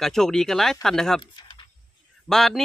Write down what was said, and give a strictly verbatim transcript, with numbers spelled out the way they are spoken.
ก็โชคดีกันหลายท่านนะครับ บาทนี้